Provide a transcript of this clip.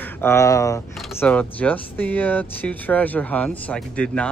So just the two treasure hunts. I did not